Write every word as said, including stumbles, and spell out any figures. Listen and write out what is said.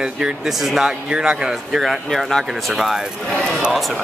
You're, this is not, you're not gonna, you're gonna, you're not gonna survive. I'll survive.